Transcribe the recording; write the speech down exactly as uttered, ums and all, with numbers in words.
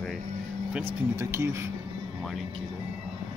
В принципе, не такие уж маленькие, да?